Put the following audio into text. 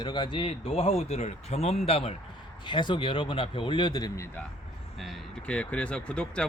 여러 가지 노하우들을, 경험담을 계속 여러분 앞에 올려드립니다. 이렇게 그래서 구독자.